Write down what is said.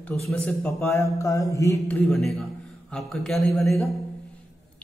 तो उसमें से पपाया का ही ट्री बनेगा, आपका क्या नहीं बनेगा।